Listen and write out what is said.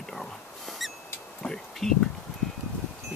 Darling. Hey, peep.